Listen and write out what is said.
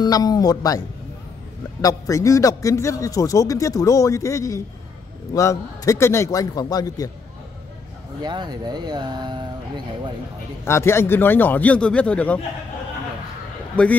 517. Đọc phải như đọc kiến thiết, xổ số kiến thiết thủ đô như thế thì. Vâng, thế cây này của anh khoảng bao nhiêu tiền? Giá thì để liên hệ qua điện thoại đi. À thế anh cứ nói nhỏ riêng tôi biết thôi được không? Bởi vì.